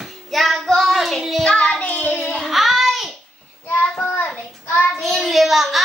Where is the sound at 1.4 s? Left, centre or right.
Centre.